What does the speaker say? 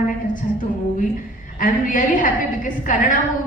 Touch ಆಯಿತು movie. I am really happy because Kannada movie.